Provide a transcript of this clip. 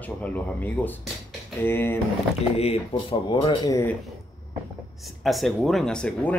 A los amigos que por favor aseguren.